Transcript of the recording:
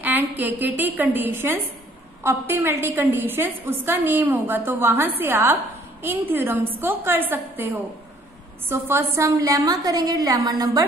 And KKT conditions, optimality conditions उसका name होगा, तो वहां से आप इन थ्योरम्स को कर सकते हो। सो फर्स्ट हम लेमा करेंगे, लेमा नंबर।